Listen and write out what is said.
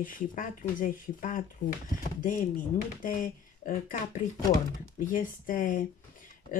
Și 44 de minute, Capricorn. Este